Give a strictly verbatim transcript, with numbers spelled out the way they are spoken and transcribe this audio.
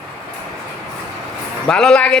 ভালো লাগে।